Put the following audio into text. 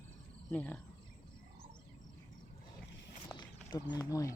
นี่ค่ะ ต้นน้อยๆ